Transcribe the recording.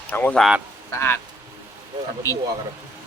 ทำความสะอาด สะอาด เอาไปคั่วกัน